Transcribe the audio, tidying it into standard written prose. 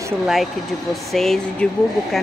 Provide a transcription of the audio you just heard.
O like de vocês e divulga o canal.